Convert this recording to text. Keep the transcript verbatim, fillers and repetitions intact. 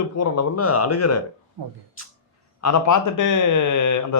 போகிற லெவலில் அழுகிறாரு. ஓகே. அதை பார்த்துட்டு அந்த.